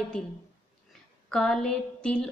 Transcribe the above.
तिल, काले तिल।